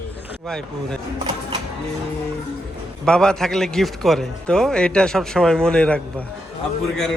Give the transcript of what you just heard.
ভাই পুরে বাবা থাকলে গিফট করে, তো এটা সব সময় মনে রাখবা। আব্বুর কারণে।